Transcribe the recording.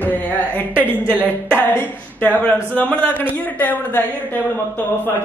8 അടി ഇഞ്ചല്ല, 8 അടി ടേബിളാണ്. സോ നമ്മൾ ഇതാക്കണം ഈ ഒരു ടേബിൾ, ഇതാ ഈ ഒരു ടേബിൾ മൊത്തം ഓഫ് ആക്കി.